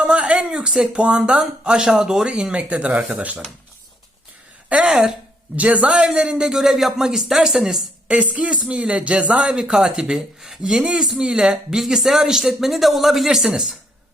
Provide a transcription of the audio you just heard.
En yüksek puandan aşağı doğru inmektedir arkadaşlarım. Eğer cezaevlerinde görev yapmak isterseniz eski ismiyle cezaevi katibi, yeni ismiyle bilgisayar işletmeni de olabilirsiniz.